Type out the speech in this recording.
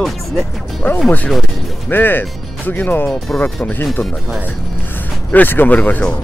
うですね。これは面白いよね。次のプロダクトのヒントになりますよ。よし、頑張りましょう。